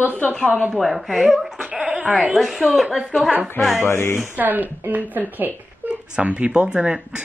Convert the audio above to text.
We'll still call him a boy, okay? Okay. All right, let's go have fun. Okay, buddy. And eat some cake. Some people didn't.